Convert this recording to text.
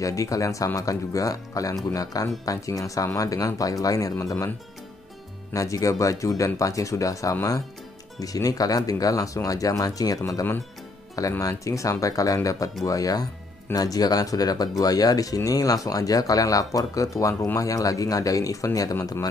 Jadi kalian samakan juga, kalian gunakan pancing yang sama dengan player lain ya teman-teman. Nah, jika baju dan pancing sudah sama, di sini kalian tinggal langsung aja mancing ya teman-teman. Kalian mancing sampai kalian dapat buaya. Nah, jika kalian sudah dapat buaya, di sini langsung aja kalian lapor ke tuan rumah yang lagi ngadain event ya teman-teman.